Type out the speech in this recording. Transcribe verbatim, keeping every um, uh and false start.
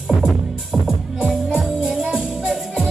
Ngàn năm ngàn năm vẫn.